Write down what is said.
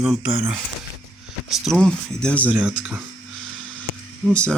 Ампера. Струм, йде зарядка. Ну все.